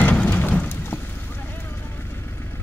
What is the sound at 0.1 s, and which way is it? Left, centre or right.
Rain, left.